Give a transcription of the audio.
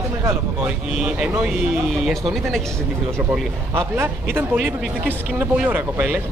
Είναι μεγάλο φαβόρι. Ενώ η Εστονή δεν έχει συζητηθεί τόσο πολύ. Απλά ήταν πολύ επιπληκτική στη σκηνή, είναι πολύ ωραία κοπέλα. Έχει